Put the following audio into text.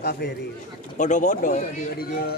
Kaferi. Podo-podo.